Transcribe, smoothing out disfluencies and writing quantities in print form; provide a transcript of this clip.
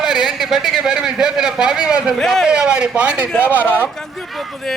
2 பெட்டிக்கு பெருமை சேர்த்துல பவிவாசல் கப்பையாவாரி பாண்டி தேவாரம். கங்கு போக்குது.